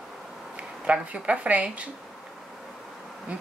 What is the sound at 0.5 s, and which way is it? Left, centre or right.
Speech, right.